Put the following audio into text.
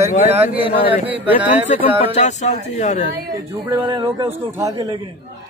ये कम से कम 50 साल से आ रहे हैं। झोपड़े वाले लोग उसको उठा के ले गए।